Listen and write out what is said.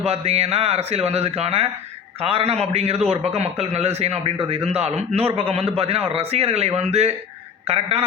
பார்த்தீங்கன்னா அரசியல் வந்ததுக்கான காரணம் அப்படிங்கிறது ஒரு பக்கம் மக்களுக்கு நல்லது செய்யணும் அப்படின்றது இருந்தாலும், இன்னொரு பக்கம் வந்து பார்த்தீங்கன்னா அவர் ரசிகர்களை வந்து கரெக்டான